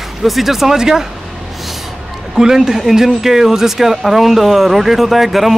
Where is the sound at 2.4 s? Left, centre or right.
Centre.